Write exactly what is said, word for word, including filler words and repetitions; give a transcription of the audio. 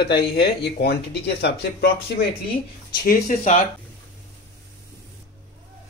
बताई है ये क्वांटिटी के हिसाब से अप्रॉक्सीमेटली छः से सात।